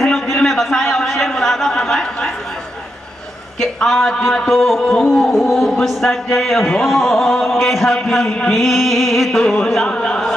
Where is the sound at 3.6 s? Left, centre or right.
Centre.